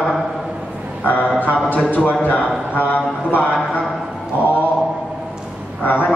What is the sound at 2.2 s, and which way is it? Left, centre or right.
A man's voice, left.